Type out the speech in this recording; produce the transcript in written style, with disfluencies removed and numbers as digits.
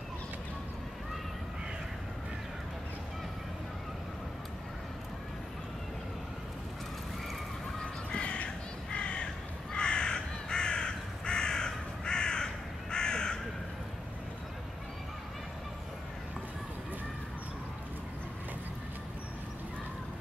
(no speech)